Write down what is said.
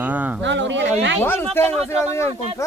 No, la orilla de la calle. Igual ustedes no se van a encontrar.